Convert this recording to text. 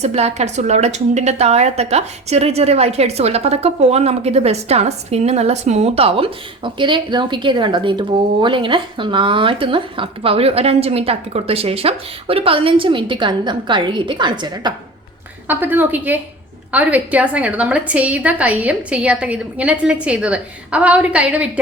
Black heads ഉള്ള അവിടെ ചുണ്ടിന്റെ താഴത്തൊക്കെ ചെറിയ ചെറിയ വൈറ്റ് ഹെഡ്സ് പോലെ, അപ്പോൾ അതൊക്കെ പോകാൻ നമുക്കിത് ബെസ്റ്റാണ്. സ്കിന്ന് നല്ല സ്മൂത്ത് ആവും. ഓക്കെ, ഇത് നോക്കിക്കേ, ഇത് കണ്ടോ, അത് ഇതുപോലെ ഇങ്ങനെ നന്നായിട്ടൊന്ന് ആക്കി ഒരു 5 മിനിറ്റ് ആക്കി കൊടുത്ത ശേഷം ഒരു 15 മിനിറ്റ് കഴിഞ്ഞ് നമുക്ക് കഴുകിയിട്ട് കാണിച്ചു തരാം കേട്ടോ. അപ്പോൾ ഇത് നോക്കിക്കേ, ആ ഒരു വ്യത്യാസം കണ്ടോ, നമ്മൾ ചെയ്ത കൈയും ചെയ്യാത്ത കൈയും ഇങ്ങനെയല്ലേ ചെയ്തത്. അപ്പോൾ ആ ഒരു കൈയുടെ വ്യത്യാസം.